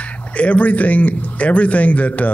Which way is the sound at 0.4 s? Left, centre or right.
Left.